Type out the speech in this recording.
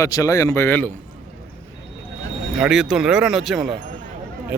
1,80,000 అడుగుతున్నారు. ఎవరైనా వచ్చే మళ్ళా?